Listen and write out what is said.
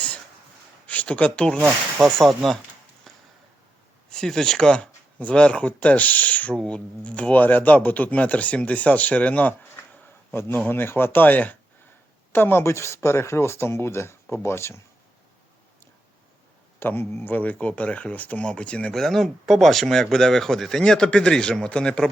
Штукатурна фасадна сіточка зверху теж у два ряда, бо тут 1,70 м ширина, одного не вистачає. Та, мабуть, з перехльостом буде, побачимо. Там великого перехльосту, мабуть, і не буде. Ну, побачимо, як буде виходити. Ні, то підріжемо, то не проблема.